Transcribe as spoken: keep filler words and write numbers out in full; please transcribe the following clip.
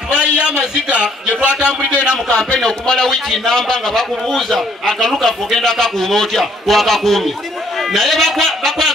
Bayiye amaziga gye twatambulidde era mu kampeni okumala wiiki namba nga bakubuuza akalulu kaffe ogenda kakuuma otya, twakakuumye naye.